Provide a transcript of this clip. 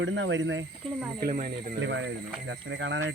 എവിടുന്നാ വരുന്നേ? കിളിമാനൂരുന്ന്. ജാസ്മിനെ കാണാനായിട്ട്.